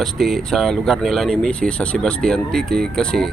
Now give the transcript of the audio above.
Sa lugar nila ni Mrs. sa Sebastian Antique kasi.